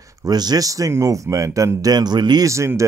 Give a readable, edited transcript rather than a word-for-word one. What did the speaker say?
resisting movement and then releasing the